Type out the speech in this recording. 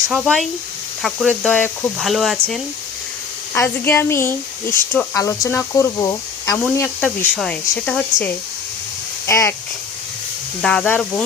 সবাই ঠাকুরের দয়ায় খুব ভালো আছেন। আজকে আমি ইষ্ট আলোচনা করব এমনই একটা বিষয়, সেটা হচ্ছে এক দাদার।